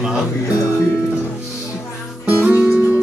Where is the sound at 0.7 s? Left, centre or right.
Left.